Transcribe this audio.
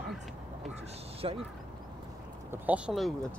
That is just shite. But Joselu at